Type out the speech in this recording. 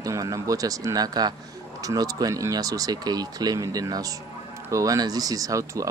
Ɗin wannan vouchers ɗin naka to Notcoin, in ya so sai ka yi claiming ɗin nasu. To wannan, this is how to.